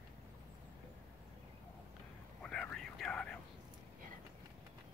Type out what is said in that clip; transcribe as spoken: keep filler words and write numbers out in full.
Whenever you got him.